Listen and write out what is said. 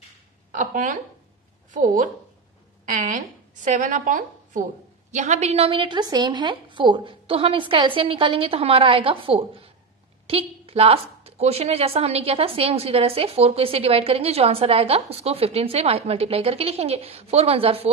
Upon 4 and 7 upon 4। यहाँ भी denominator same है 4, तो हम इसका एलसीएम निकालेंगे तो हमारा आएगा 4। ठीक, लास्ट क्वेश्चन में जैसा हमने किया था सेम उसी तरह से 4 को इससे डिवाइड करेंगे, जो आंसर आएगा उसको 15 से मल्टीप्लाई करके लिखेंगे। 4 1 4।